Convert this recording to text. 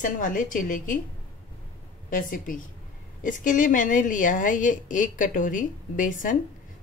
बेसन वाले चीले की रेसिपी। इसके लिए मैंने लिया है ये एक कटोरी बेसन।